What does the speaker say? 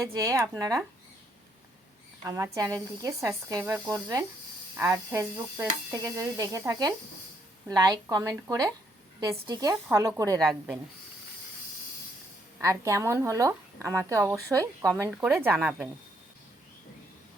যে আপনারা আমার চ্যানেলটিকে সাবস্ক্রাইবার করবেন, আর ফেসবুক পেজ থেকে যদি দেখে থাকেন লাইক কমেন্ট করে পেজটিকে ফলো করে রাখবেন। আর কেমন হলো আমাকে অবশ্যই কমেন্ট করে জানাবেন।